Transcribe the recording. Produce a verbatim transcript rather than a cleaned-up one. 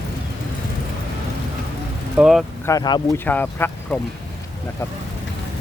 เออคาถาบูชาพระพรหม นะครับ